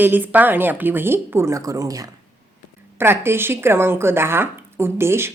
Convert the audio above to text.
Playlist पहा आणि आपली वही पूर्ण करून घ्या. प्रात्यक्षिक क्रमांक 10, उद्देश.